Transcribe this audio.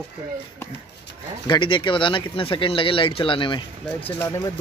घड़ी देख के बताना कितने सेकंड लगे लाइट चलाने में। लाइट चलाने में।